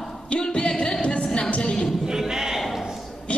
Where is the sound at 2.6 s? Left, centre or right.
Centre.